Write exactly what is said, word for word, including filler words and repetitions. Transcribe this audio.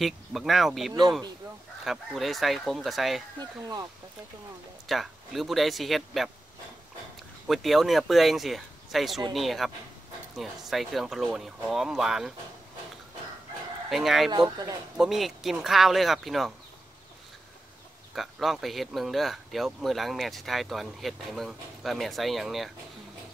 พริกบักนาวบีบลง บีบลง ครับผู้ใดใส่ขมก็ใส่ มีถั่วงอกก็ใส่ถั่วงอกได้ จ้ะหรือผู้ใดสิเฮ็ดแบบก๋วยเตี๋ยวเนื้อเปื่อยจังซี่ใส่สูตรนี้ครับเนี่ยใส่เครื่องพะโล้นี่หอมหวานง่ายๆบ่ ก็ได้ บ่มีกลิ่นข้าวเลยครับพี่น้องก็ลองไปเฮ็ดเมืองเด้อเดี๋ยวมื้อหลังแม่สิถ่ายตอนเฮ็ดให้เมืองว่าแม่ใส่หยังเนี่ย